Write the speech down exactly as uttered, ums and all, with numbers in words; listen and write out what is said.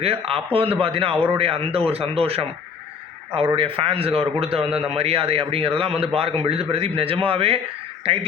அப்போ வந்து பார்த்தீங்கன்னா அவருடைய அந்த ஒரு சந்தோஷம், அவருடைய ஃபேன்ஸுக்கு அவர் கொடுத்த வந்து அந்த மரியாதை அப்படிங்கிறதெல்லாம் வந்து பார்க்கும் பொழுது பிரதீப் நிஜமாவே டைட்டில்.